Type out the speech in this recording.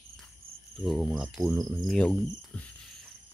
Ito mga puno ng niyog.